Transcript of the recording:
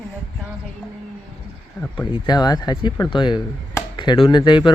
કાં હઈ નહીં. હા, પણ એ તો વાત સાચી, પણ તોય ખેડૂતને તો એ.